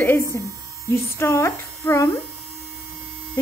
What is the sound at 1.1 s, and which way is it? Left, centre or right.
Speech, left.